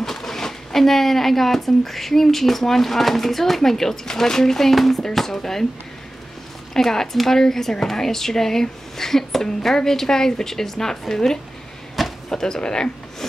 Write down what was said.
And then I got some cream cheese wontons. These are like my guilty pleasure things. They're so good. I got some butter because I ran out yesterday. Some garbage bags, which is not food. Put those over there.